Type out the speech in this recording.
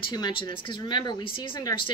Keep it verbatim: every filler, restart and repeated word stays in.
Too much of this, 'cause remember, we seasoned our steak.